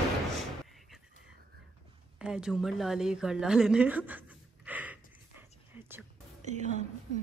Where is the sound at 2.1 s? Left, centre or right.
Centre.